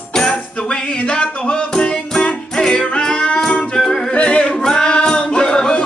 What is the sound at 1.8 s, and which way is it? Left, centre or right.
Music, left.